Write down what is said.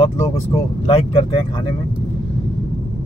बहुत लोग उसको लाइक करते हैं खाने में।